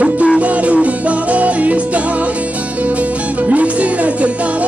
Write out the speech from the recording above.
Kuvaruudun valoista, yksinäisten.